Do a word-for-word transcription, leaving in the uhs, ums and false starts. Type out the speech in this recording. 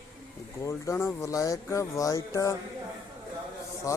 Golden, black, white.